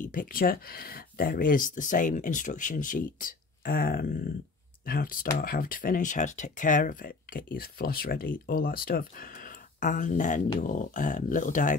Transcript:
Picture, there is the same instruction sheet, how to start, how to finish, how to take care of it, get your floss ready, all that stuff, and then your little diagram.